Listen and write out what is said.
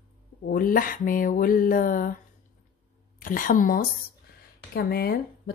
واللحمة والحمص كمان.